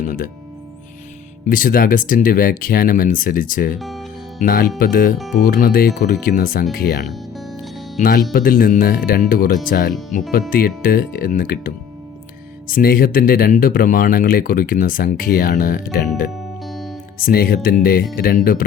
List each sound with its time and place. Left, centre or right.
0.0 s speech: left
1.5 s speech: left
3.8 s speech: centre
4.4 s speech: left
5.1 s speech: centre
5.4 s speech: left
7.1 s music: centre
8.0 s speech: left
16.6 s music: centre
17.2 s speech: left